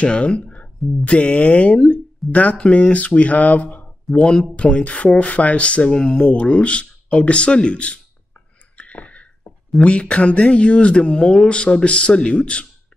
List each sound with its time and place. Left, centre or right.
0.0 s speech: left
4.1 s speech: centre
8.7 s a sound: left
9.8 s speech: left